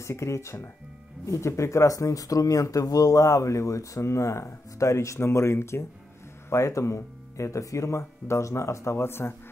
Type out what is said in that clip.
Засекречена. Эти прекрасные инструменты вылавливаются на вторичном рынке, поэтому эта фирма должна оставаться.